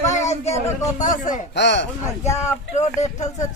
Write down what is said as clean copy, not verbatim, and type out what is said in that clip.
ভাই, আজকে একটা কথা আছে। হ্যাঁ। আজকে up to date.